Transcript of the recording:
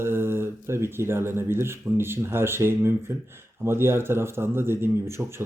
Tabii ki ilerlenebilir. Bunun için her şey mümkün. Ama diğer taraftan da dediğim gibi çok